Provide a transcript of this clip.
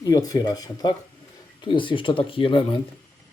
I otwiera się, tak? Tu jest jeszcze taki element.